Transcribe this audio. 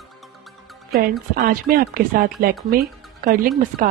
Friends, आज मैं आपके साथ लैक्मे कर्लिंग मस्कारा।